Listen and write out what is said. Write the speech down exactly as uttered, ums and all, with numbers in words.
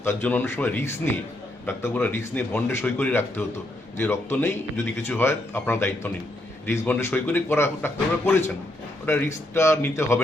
তার জন্য অনেক সময় রিস্ক নিয়ে ডাক্তারবাবুরা রিস্ক নিয়ে বন্ডে সই করে রাখতে হতো যে রক্ত নেই, যদি কিছু হয় আপনার দায়িত্ব নিন। রিস্ক বন্ডে সই করে করা ডাক্তারবাবুরা করেছেন, ওটা রিস্কটা নিতে হবে।